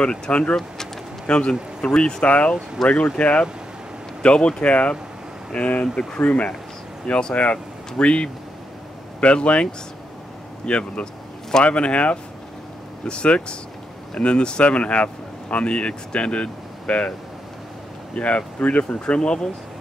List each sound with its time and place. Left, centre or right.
0.0 s speech: left
2.2 s speech: left
2.8 s speech: centre
3.2 s speech: left
4.2 s speech: left
4.6 s speech: left
18.1 s speech: left